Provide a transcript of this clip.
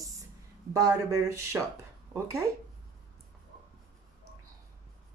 Barber Shop, ¿ok?